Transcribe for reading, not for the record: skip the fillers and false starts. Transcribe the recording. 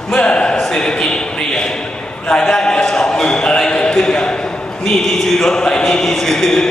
เมื่อเศรษฐกิจเปลี่ยนรายได้เหลือ20,000อะไรเกิดขึ้นครับหนี้ที่ซื้อรถไปหนี้ที่ซื้อ